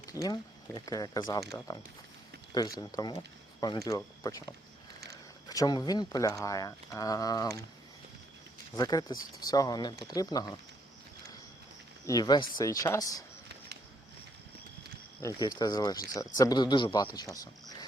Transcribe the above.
In, який я казав, да, там, тиждень тому, в понеділок почав. В чому він полягає? Закритись від всього непотрібного. І весь цей час, який в тебе залишиться, це буде дуже багато часу.